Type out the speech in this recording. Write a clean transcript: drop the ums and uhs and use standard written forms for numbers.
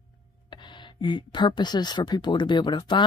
purposes for people to be able to find.